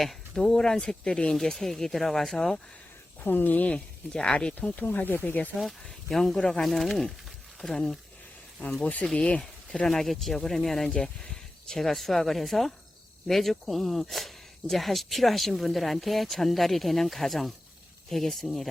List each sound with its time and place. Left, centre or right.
0.0 s speech: centre
1.4 s speech: centre
3.2 s speech: left
3.7 s speech: left
4.5 s speech: left
5.5 s speech: centre
8.8 s speech: left
9.8 s speech: centre
10.9 s speech: centre
11.8 s speech: centre